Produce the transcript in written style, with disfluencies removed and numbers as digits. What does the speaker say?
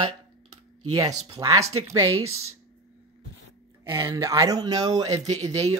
Yes, plastic base. And I don't know if they